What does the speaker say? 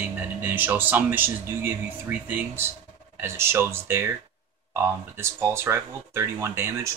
That it didn't show. Some missions do give you 3 things, as it shows there. But this pulse rifle, 31 damage.